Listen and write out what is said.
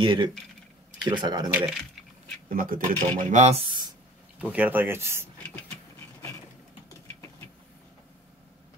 える広さがあるので、うまく出ると思います。同期対決。